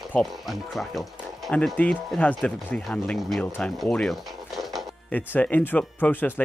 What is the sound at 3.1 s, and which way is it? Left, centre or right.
Speech, centre.